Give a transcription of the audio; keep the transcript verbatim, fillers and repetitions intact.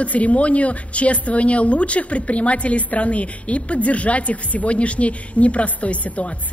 Церемонию чествования лучших предпринимателей страны и поддержать их в сегодняшней непростой ситуации.